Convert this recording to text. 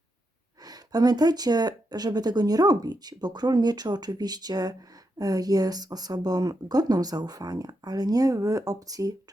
Pamiętajcie, żeby tego nie robić, bo król mieczy oczywiście jest osobą godną zaufania, ale nie w opcji.